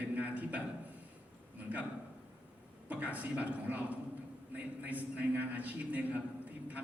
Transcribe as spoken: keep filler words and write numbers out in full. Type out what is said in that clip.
เป็นงานที่แบบ เหมือนกับ ประกาศนียบัตรของเราทุกในในในงานอาชีพเนี่ยครับที่ทำ